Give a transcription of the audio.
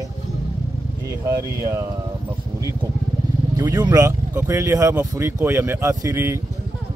Hii hali ya mafuriko kiujumla, kwa kweli haya mafuriko yameathiri.